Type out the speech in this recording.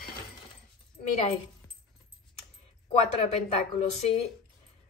Mira ahí. Cuatro de pentáculos, sí.